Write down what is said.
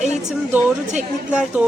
Eğitim, doğru teknikler, doğru